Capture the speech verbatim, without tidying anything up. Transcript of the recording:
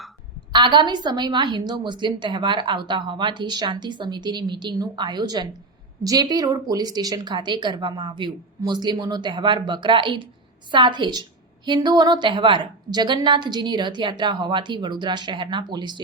આગામી સમયમાં હિન્દુ મુસ્લિમ તહેવાર આવતા હોવાથી શાંતિ સમિતિની મીટિંગનું આયોજન JP road police station ખાતે કરવામાં આવ્યું. મુસ્લિમોનો તહેવાર બકરા ઈદ સાથે જ હિન્દુઓનો તહેવાર જગન્નાથજીની રથયાત્રા હોવાથી વડોદરા શહેરના પોલીસ.